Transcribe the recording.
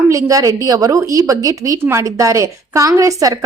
ರಾಮಲಿಂಗಾರೆಡ್ಡಿ ಅವರು ಈ ಬಗ್ಗೆ ಟ್ವೀಟ್ ಮಾಡಿದ್ದಾರೆ. ಕಾಂಗ್ರೆಸ್ ಸರ್ಕಾರ.